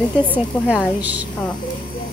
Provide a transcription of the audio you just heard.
R$ 35, ó.